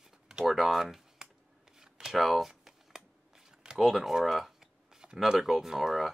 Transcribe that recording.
Bourdon, Chell, Golden Aura, another Golden Aura.